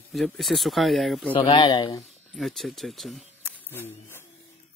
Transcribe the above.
जब इसे सुखाया जाएगा प्रॉपर। सुखाया जाएगा। अच्छा।